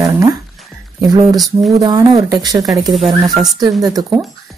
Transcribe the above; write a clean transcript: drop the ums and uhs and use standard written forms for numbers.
பாருங்க, எவ்வளோ ஒரு ஸ்மூத்தான ஒரு டெக்ஸ்சர் கிடைக்குது பாருங்க. ஃபர்ஸ்ட் இருந்ததுக்கும்.